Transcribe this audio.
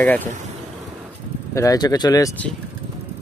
গেছে, রায়চকে চলে এসেছি।